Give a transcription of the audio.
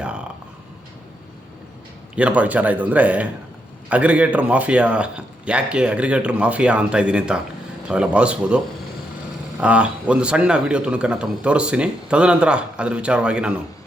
ಏನಪ್ಪ ವಿಚಾರ ಇದು ಅಂದರೆ, ಅಗ್ರಿಗೇಟರ್ ಮಾಫಿಯಾ. ಯಾಕೆ ಅಗ್ರಿಗೇಟರ್ ಮಾಫಿಯಾ ಅಂತ ಇದ್ದೀನಿ ಅಂತ ತಾವೆಲ್ಲ ಭಾವಿಸ್ಬೋದು. ಒಂದು ಸಣ್ಣ ವಿಡಿಯೋ ತುಣುಕನ್ನು ತಮಗೆ ತೋರಿಸ್ತೀನಿ. ತದನಂತರ ಅದರ ವಿಚಾರವಾಗಿ ನಾನು.